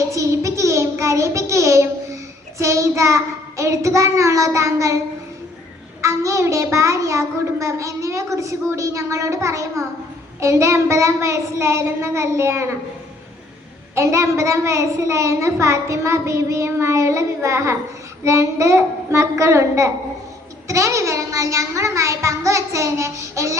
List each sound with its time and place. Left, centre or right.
0.1 s child singing: right
2.6 s a child's voice: right
6.0 s a child's voice: right
13.9 s a child's voice: right